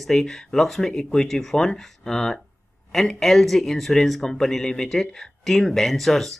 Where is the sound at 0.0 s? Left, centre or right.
Centre.